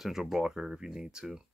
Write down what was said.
blocker if you need to.